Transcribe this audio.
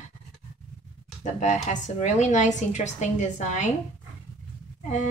The bag has a really nice, interesting design.